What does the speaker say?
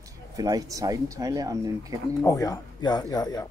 Vielleicht Seitenteile an den Ketten hin. Oh ja.